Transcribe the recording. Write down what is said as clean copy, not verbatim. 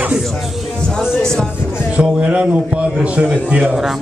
Soberano Padre Celestial.